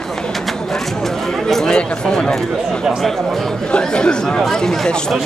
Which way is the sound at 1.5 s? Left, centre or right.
Centre.